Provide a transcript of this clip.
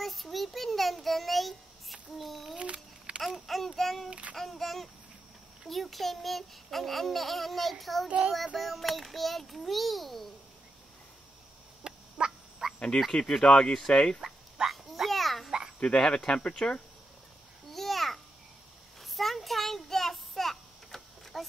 Was sleeping, and then I screamed, and then you came in, and I told you about my bad dream. And do you keep your doggies safe? Yeah. Do they have a temperature? Yeah. Sometimes they're sick, but